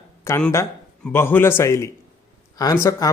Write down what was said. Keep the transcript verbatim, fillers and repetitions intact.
కండ బహుళ శైలి. ఆన్సర్.